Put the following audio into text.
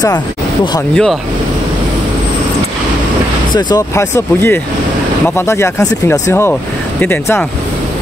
上都很热，所以说拍摄不易，麻烦大家看视频的时候点点赞。